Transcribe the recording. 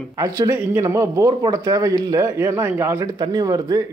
Actually இங்கே நம்ம போர் போட தேவையில்லை, ஏன்னா இங்கே ஆல்ரெடி தண்ணி வருது.